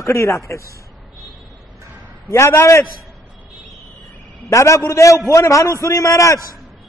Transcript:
પકડી રાખે છે. યાદ આવે છે દાદા ગુરુદેવ ભુવન ભાનુસુરી મહારાજ.